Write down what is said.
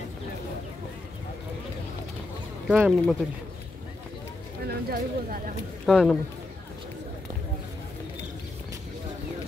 कहाँ है मम्मा तेरी? कहाँ है नंबर?